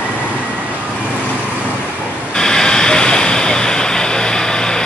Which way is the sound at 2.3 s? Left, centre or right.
Centre.